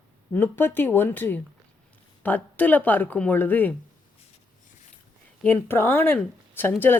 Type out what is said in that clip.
31:10 பார்க்கும் பொழுது, என் பிராணன் சஞ்சல.